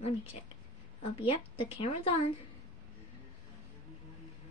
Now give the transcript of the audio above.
Let me check. Oh, yep, the camera's on.